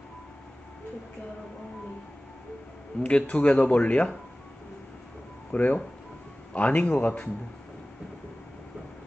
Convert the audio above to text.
To get up early. 이게 to get up early야? 그래요? 아닌 것 같은데.